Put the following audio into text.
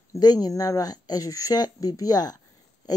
Da nyinara ɛhwehwɛ biribi a.